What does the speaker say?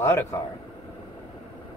Out a car.